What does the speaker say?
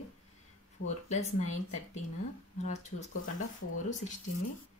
4 + 9 13. మనం అది చూసుకోకుండా 4 16.